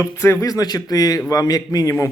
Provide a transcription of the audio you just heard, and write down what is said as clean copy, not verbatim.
Щоб це визначити, вам як мінімум.